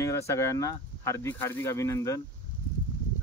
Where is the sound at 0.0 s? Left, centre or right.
Centre.